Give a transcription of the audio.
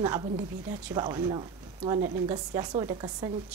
Abin da bai dace ba a wannan ɗin gaskiya, saboda ka san.